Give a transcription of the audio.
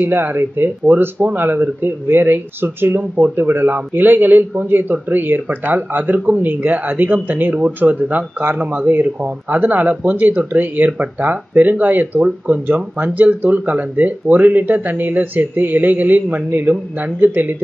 அரைத்து ஒரு ஸ்பூன் அளவிற்கு வேரை சுற்றிலும் போட்டு விடலாம். இலைகளில் பூஞ்சை தொற்று ஏற்பட்டால் அதற்கும் நீங்க அதிகம் தண்ணீர் ஊற்றுவதுதான் காரணமாக இருக்கும். அதனால பூஞ்சை தொற்று ஏற்பட்டா பெருங்காயத்தூள் கொஞ்சம் மஞ்சள் தூள் கலந்து 1 லிட்டர் தண்ணீர்ல சேர்த்து இலைகளில் மண்ணிலும் நன்கு தெளித்து.